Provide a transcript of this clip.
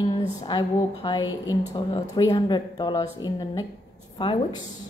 Means I will pay in total $300 in the next 5 weeks.